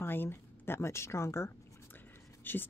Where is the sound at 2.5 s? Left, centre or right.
Left.